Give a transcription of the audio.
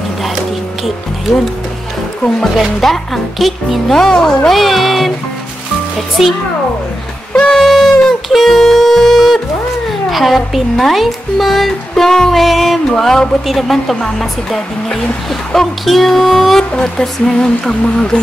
Ni Daddy cake ngayon. Kung maganda ang cake ni Noem. Let's see. Wow, ang cute! Happy 9th month, Noem! Wow, buti naman tumama si Daddy ngayon. Ang cute! O, tas meron pang mga ganyan.